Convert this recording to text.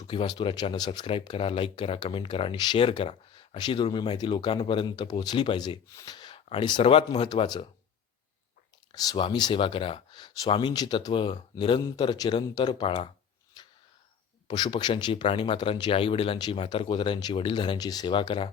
सुखी वास्तुराज channel subscribe करा, like करा, कमेंट करा आणि शेअर करा. अशी दुर्मिळ माहिती लोकांपर्यंत पोहोचली पाहिजे. आणि सर्वात महत्त्वाचं, स्वामी सेवा करा. स्वामींची तत्त्व निरंतर चिरंतर पाळा. पशुपक्ष्यांची, प्राणीमात्रांची, आईवडिलांची, म्हातारकोताऱ्यांची, वडीलधाऱ्यांची सेवा करा.